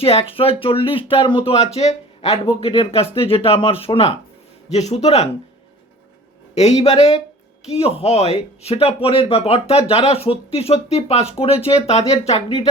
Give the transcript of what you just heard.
140টার মতো আছে অ্যাডভোকেটের কাছ থেকে, যেটা আমার শোনা। যে সুতরাং এইবারে কি হয় সেটা পরের ব্যাপার। অর্থাৎ যারা সত্যি সত্যি পাশ করেছে তাদের চাকরিটা।